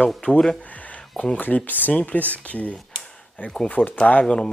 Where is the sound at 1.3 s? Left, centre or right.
Left.